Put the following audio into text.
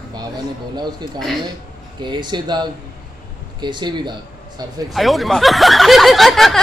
बाबा ने बोला उसके कान में कैसे दाग, कैसे भी दाग, सर्फ।